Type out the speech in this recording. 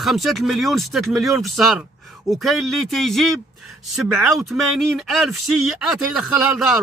5 المليون 6 المليون في الشهر، وكاين اللي تيجيب 87 ألف سيئة تيدخلها لدارو.